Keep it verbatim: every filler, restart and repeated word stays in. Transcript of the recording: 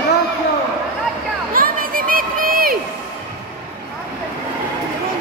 Πάμε Δημήτρη!